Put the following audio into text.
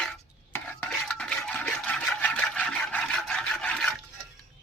(no speech)